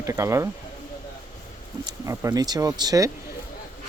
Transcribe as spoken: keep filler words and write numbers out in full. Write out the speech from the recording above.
একটা কালার। আপনার নিচে হচ্ছে।